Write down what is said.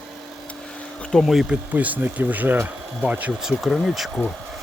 Хто мої підписники вже бачив цю криничку,